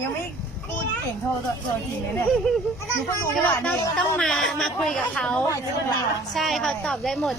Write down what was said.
ยังไม่พูดเก่งเท่าตัวจริงเลยเนี่ย หนูเพิ่งรู้ คือแบบต้องมาคุยกับเขา ใช่เขาตอบได้หมด